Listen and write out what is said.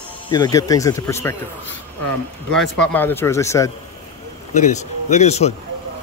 You know, get things into perspective. Blind spot monitor, as I said. Look at this. Look at this hood.